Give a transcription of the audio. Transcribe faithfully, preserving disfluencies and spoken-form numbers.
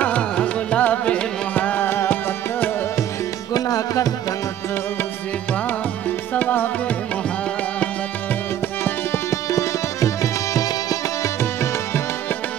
गुलाब मोहब्बत, गुनाह करतन ज़ेबा सवाब मोहब्बत।